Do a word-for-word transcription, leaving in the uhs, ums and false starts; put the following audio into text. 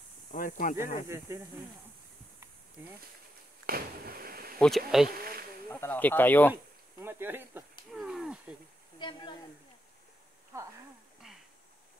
A ver cuántas hace. Pucha, ay, que cayó. Un meteorito. Tembló.